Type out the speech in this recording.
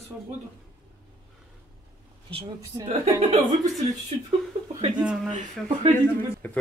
Свободу. Уже выпустили, Да. Выпустили чуть-чуть походить. Да, надо всё Походить. Это.